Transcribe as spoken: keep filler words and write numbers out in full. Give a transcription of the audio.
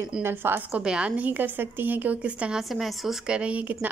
इन अल्फाज को बयान नहीं कर सकती हैं कि वो किस तरह से महसूस कर रही हैं, कितना।